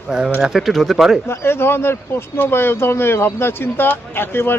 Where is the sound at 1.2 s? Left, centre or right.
Left.